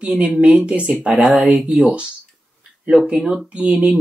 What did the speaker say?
Tiene mente separada de Dios, lo que no tiene.